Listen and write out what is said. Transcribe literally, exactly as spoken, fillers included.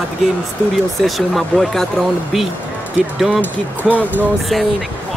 About to get in the studio session with my boy Catra on the beat. Get dumb, get crunk, you know what I'm saying?